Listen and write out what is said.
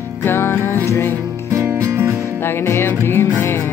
Gonna drink like an empty man.